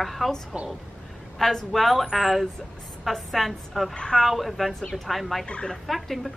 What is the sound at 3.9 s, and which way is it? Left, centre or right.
Speech, left.